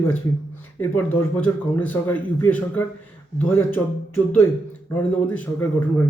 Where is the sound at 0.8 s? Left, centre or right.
Centre.